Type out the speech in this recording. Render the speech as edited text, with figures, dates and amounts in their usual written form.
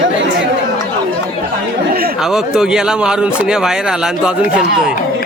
अहो, तो गेला मारून, सुन्या बाहेर आला आणि तो अजून खेळतोय.